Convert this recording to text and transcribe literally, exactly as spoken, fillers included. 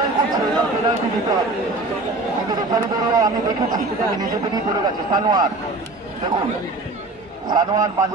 Penalty দিতে হবে, কিন্তু রেফারি বললো আমি দেখেছি তুমি নিজে থেকেই পড়ে গেছে। সানোয়ার, দেখুন সানোয়ার।